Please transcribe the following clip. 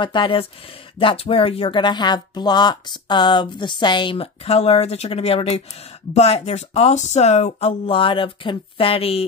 What that is, that's where you're going to have blocks of the same color that you're going to be able to do. But there's also a lot of confetti.